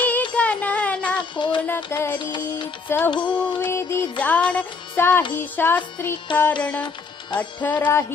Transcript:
गणना कोण करी. चहुवेदी जाण साही शास्त्री कारण. 18.